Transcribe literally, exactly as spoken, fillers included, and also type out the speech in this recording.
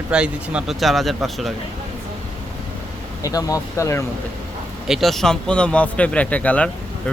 Price দিচ্ছি মাত্র চার হাজার পাঁচশো টাকা। এটা মফ কালারের মধ্যে, এটা সম্পূর্ণ মফ টাইপের একটা কালার।